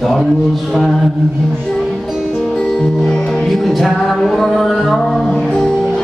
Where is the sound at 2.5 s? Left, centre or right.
Centre.